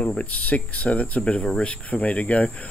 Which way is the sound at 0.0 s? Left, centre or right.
Left.